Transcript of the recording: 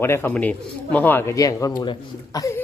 บ่ได้คำนี้มาฮอดก็แย่งคนหมู่เลย